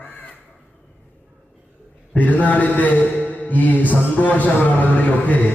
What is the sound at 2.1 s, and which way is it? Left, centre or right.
A man's voice, left.